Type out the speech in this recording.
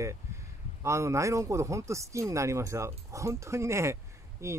ナイロンコード本当好きになりました。本当にね、いい。